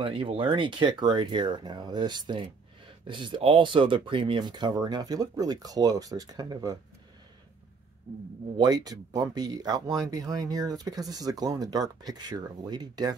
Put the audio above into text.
An Evil Ernie kick right here. Now this thing, this is also the premium cover. Now if you look really close, there's kind of a white bumpy outline behind here. That's because this is a glow-in-the-dark picture of Lady Death.